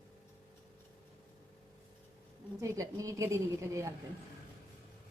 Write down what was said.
మంచిగా ఇట్లా నీట్గా దీనికి ఇట్లా చేయాలి ఫ్రెండ్స్.